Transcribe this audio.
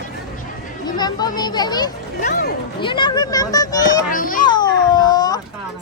Remember me, baby? No. You not remember me? Oh.